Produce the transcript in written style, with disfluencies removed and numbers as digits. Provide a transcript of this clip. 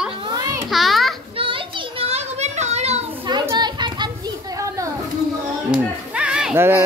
Hả? Nói chị nói có biết nói đâu. Khách ơi, khách ăn gì tôi order. Ừ. Đây.